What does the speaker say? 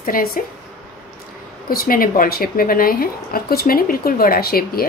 इस तरह से कुछ मैंने बॉल शेप में बनाए हैं और कुछ मैंने बिल्कुल बड़ा शेप दिया।